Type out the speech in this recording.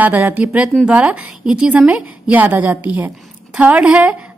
आ जाती है, प्रयत्न द्वारा ये चीज हमें याद आ जाती है। थर्ड है।